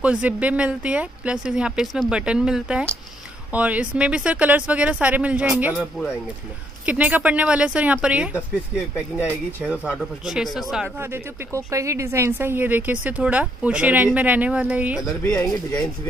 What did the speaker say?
को जिप भी मिलती है, प्लस यहाँ पे इसमें बटन मिलता है। और इसमें भी सर कलर्स वगैरह सारे मिल जाएंगे। कलर पूरा आएंगे इसमें। कितने का पड़ने वाला है सर यहाँ पर ये? 10 पीस की पैकिंग आएगी, 660 रुपये। 660। दिखा देती हूँ, पिकॉक का ही डिजाइन है ये देखिए, इससे थोड़ा ऊंची रेंज में रहने वाला है ये। कलर भी आएंगे, डिजाइन भी।